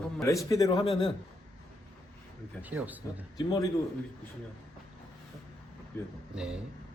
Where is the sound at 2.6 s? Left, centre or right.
Centre.